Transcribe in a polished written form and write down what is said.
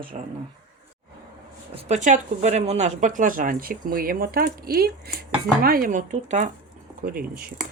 Спочатку беремо наш баклажанчик, миємо так і знімаємо тут корінчик.